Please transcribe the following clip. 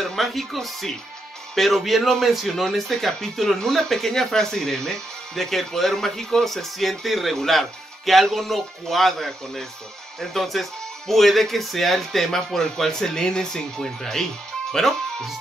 Mágico, sí. Pero bien lo mencionó en este capítulo, en una pequeña frase Irene, de que el poder mágico se siente irregular, que algo no cuadra con esto. Entonces, puede que sea el tema por el cual Selene se encuentra ahí. Bueno, eso es.